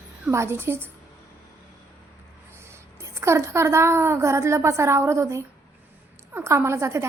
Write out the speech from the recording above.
भाजीचीच. तेच करता करता घरातलं पसारा आवरत होते. कामाला जाते त्या.